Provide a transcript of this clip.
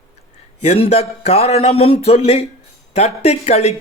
எந்த காரணமும் சொல்லி தட்டி கழிக்க.